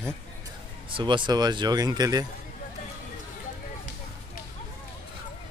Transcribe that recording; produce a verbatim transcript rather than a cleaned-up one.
सुबह सुबह जॉगिंग के लिए।